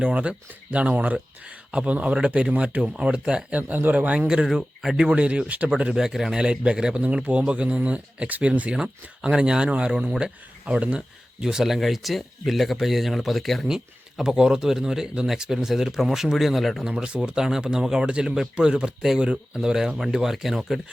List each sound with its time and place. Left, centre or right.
0.0 s speech: right
3.6 s speech: right
4.3 s speech: centre
4.9 s speech: right
11.4 s speech: centre
13.7 s speech: centre
16.8 s speech: centre